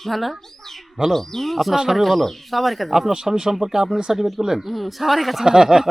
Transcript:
ভালো। ভালো? আপনার স্বামী ভালো? সবার কাছে। আপনার স্বামী সম্পর্কে আপনি সার্টিফিকেট করলেন? সবার কাছে।